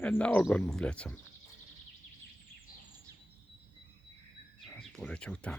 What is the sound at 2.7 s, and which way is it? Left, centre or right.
Bird vocalization, left.